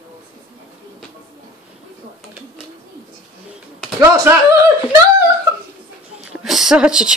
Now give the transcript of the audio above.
Go, Sat! No! Such a